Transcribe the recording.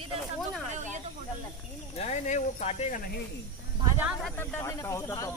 नहीं नहीं, वो काटेगा नहीं। भाजान है तब डरने।